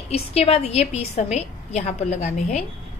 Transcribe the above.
इसके बाद ये पीस हमें यहाँ पर लगाने हैं।